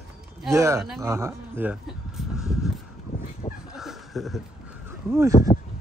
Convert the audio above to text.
Yeah, yeah. Ui.